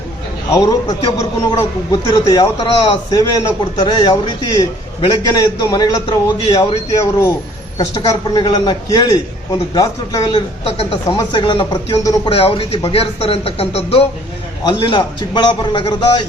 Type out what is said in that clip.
ಅವರು ಪ್ರತಿಯೊಬ್ಬರಿಗೂ ಕೂಡ ಗೊತ್ತಿರುತ್ತೆ ಯಾವ ಥರ ಸೇವೆಯನ್ನು ಕೊಡ್ತಾರೆ, ಯಾವ ರೀತಿ ಬೆಳಗ್ಗೆನೆ ಎದ್ದು ಮನೆಗಳ ಹತ್ರ ಹೋಗಿ ಯಾವ ರೀತಿ ಅವರು ಕಷ್ಟ ಕಾರ್ಪಣ್ಯಗಳನ್ನು ಕೇಳಿ ಒಂದು grass root level ಇರ್ತಕ್ಕಂಥ ಸಮಸ್ಯೆಗಳನ್ನು ಪ್ರತಿಯೊಂದನ್ನು ಕೂಡ ಯಾವ ರೀತಿ ಬಗೆಹರಿಸ್ತಾರೆ ಅಂತಕ್ಕಂಥದ್ದು ಅಲ್ಲಿನ ಚಿಕ್ಕಬಳ್ಳಾಪುರ ನಗರದ.